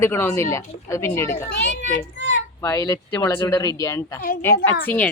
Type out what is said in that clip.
എടുക്കണമെന്നില്ല, അത് പിന്നെ എടുക്കാം. വയലറ്റ് മുളക് ഇവിടെ റെഡിയാണ് കേട്ടോ. അച്ചിങ്ങ.